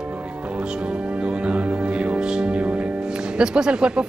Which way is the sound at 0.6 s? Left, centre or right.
Right.